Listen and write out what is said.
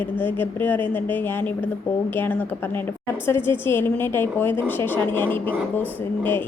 വരുന്നത്. ഗബ്രി പറയുന്നുണ്ട് ഞാൻ ഇവിടുന്ന് പോവുകയാണെന്നൊക്കെ പറഞ്ഞിട്ട്. അപ്സര ചേച്ചി എലിമിനേറ്റ് ആയി പോയതിന് ശേഷമാണ് ഞാൻ ഈ ബിഗ് ബോസിന്റെ.